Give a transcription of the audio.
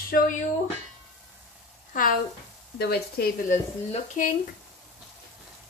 Show you how the vegetable is looking.